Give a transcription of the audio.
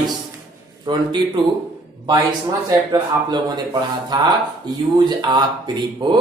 22 22वां chapter आप लोगों ने पढ़ा था यूज ऑफ।